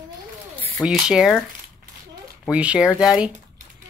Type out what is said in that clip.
Will you share? Will you share, Daddy?